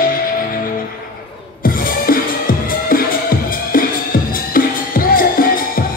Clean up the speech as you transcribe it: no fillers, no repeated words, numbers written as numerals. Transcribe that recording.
(no speech)